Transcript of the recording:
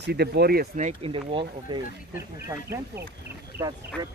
See the body of snake in the wall of the Kukulcan temple. That's